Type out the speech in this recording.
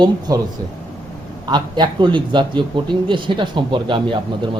কম খরচে অ্যাক্রিলিক জাতীয় কোটিং দিয়ে, সেটা সম্পর্কে আমি আপনাদের।